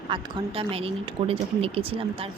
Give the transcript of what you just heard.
আধ ঘন্টা ম্যারিনেট করে যখন রেখেছিলাম, তার।